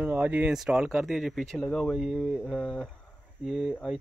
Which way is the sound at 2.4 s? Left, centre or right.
Centre.